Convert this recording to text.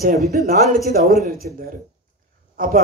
அப்படின்ட்டு நான் நினச்சது அவரு நினச்சிருந்தாரு. அப்போ.